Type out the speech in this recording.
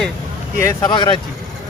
ती आहे सभागृहाची.